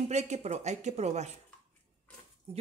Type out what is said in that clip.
Siempre hay que probar.